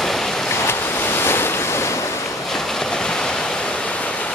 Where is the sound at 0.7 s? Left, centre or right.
Left.